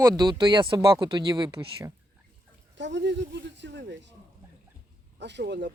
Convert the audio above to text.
Воду, то я собаку тоді випущу. Та вони тут будуть цілий вечір. А що вона?